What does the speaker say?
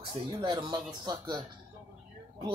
Say you let a motherfucker blow.